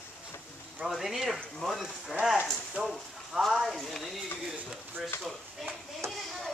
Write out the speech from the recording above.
Bro, they need to mow this grass. It's so high. And Yeah, they need to get a fresh coat of paint. They need another.